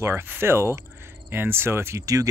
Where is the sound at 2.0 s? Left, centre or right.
Right.